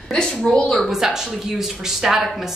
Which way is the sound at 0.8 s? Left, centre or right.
Centre.